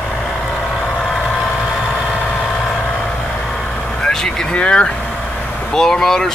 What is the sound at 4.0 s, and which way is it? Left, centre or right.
Vehicle, centre.